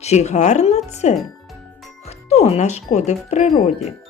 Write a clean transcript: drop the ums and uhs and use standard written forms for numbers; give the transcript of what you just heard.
Чи гарно це? Хто нашкодив природі?